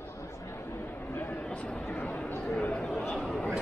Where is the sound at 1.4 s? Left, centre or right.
Centre.